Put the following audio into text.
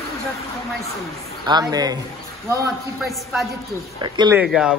Já ficam mais felizes. Amém. Vão aqui participar de tudo. Que legal.